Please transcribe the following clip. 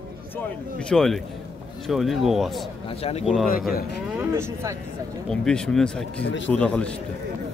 3 oylik. 3 oylik. 3 oylik bo'g'oz. Bolani qarang. 15 million 800 savdo qilishibdi.